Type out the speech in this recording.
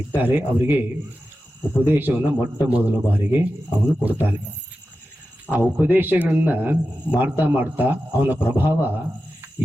ಇರ್ತಾರೆ, ಅವರಿಗೆ ಉಪದೇಶವನ್ನು ಮೊಟ್ಟ ಮೊದಲ ಬಾರಿಗೆ ಅವನು ಕೊಡ್ತಾನೆ. ಆ ಉಪದೇಶಗಳನ್ನು ಮಾಡ್ತಾ ಮಾಡ್ತಾ ಅವನ ಪ್ರಭಾವ.